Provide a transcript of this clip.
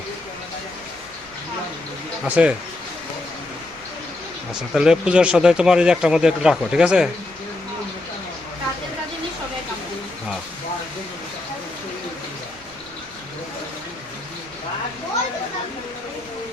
আছে? আচ্ছা, তাহলে পূজার সদাই তোমার এই যে একটার মধ্যে রাখো, ঠিক আছে? হ্যাঁ।